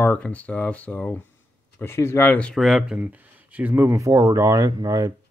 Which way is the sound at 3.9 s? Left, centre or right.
Right.